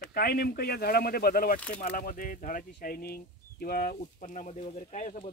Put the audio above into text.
तर काय नेमकं या झाडामध्ये बदल वाटते, मालामध्ये, झाडाची शायनिंग किंवा उत्पन्नामध्ये वगैरे काय असं बदल?